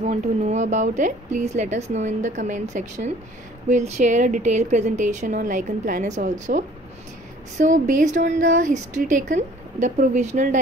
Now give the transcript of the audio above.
Want to know about it, please let us know in the comment section. We'll share a detailed presentation on lichen planus also. So based on the history taken, the provisional